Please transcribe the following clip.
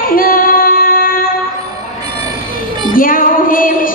Ngơ dầu hiểm.